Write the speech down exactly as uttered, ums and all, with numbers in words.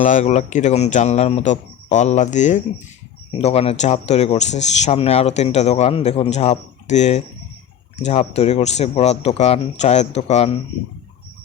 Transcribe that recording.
জানলাগুলো কীরকম জানলার মতো পাল্লা দিয়ে দোকানের ঝাঁপ তৈরি করছে। সামনে আরো তিনটা দোকান, দেখুন ঝাঁপ দিয়ে ঝাঁপ তৈরি করছে, বড়ার দোকান, চায়ের দোকান।